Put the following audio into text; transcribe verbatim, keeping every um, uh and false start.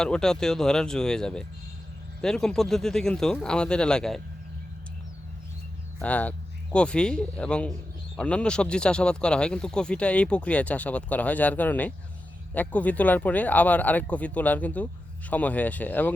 ওটাতেও ধরার জো হয়ে যাবে। তো এরকম পদ্ধতিতে কিন্তু আমাদের এলাকায় কফি এবং অন্যান্য সবজি চাষাবাদ করা হয়, কিন্তু কফিটা এই প্রক্রিয়ায় চাষাবাদ করা হয়, যার কারণে এক কফি তোলার পরে আবার আরেক কফি তোলার কিন্তু সময় হয়ে আসে এবং।